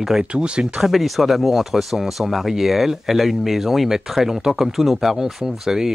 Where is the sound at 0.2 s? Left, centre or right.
Right.